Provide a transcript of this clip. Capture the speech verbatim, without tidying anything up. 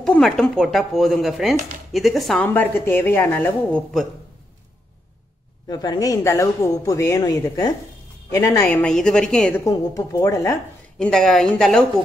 உப்பு மட்டும் போட்டால் போதுங்க ஃப்ரெண்ட்ஸ். இதுக்கு சாம்பாருக்கு தேவையான அளவு உப்பு. இப்போ பாருங்க, இந்த அளவுக்கு உப்பு வேணும் இதுக்கு. ஏன்னா நான் இது வரைக்கும் எதுக்கும் உப்பு போடலை. இந்த இந்த அளவுக்கு.